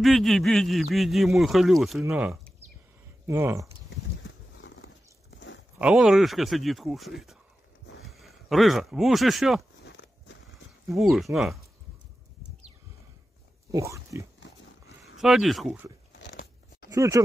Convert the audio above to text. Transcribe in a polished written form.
Беги, беги, беги, мой холёсый, на. На. А он рыжка сидит, кушает. Рыжа, будешь еще? Будешь, на. Ух ты. Садись, кушай. Че?